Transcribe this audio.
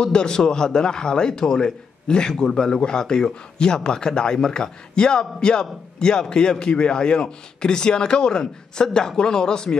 Darsoo haddana xalay toole lix gool baa lagu xaaqiyo. Yaab baa ka dhacay marka, yaab yaab yaabka yaabkii bay ahaayeeno. Cristiano ka waran, saddex kulan oo rasmi.